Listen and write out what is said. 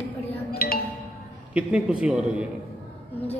पर्याप्त हुआ है। कितनी खुशी हो रही है? मुझे।